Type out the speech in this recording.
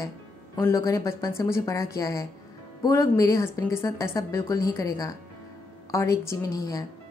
उन लोगों ने बचपन से मुझे बड़ा किया है, वो लोग मेरे हस्बैंड के साथ ऐसा बिल्कुल नहीं करेगा। और एक जिमिन ही है।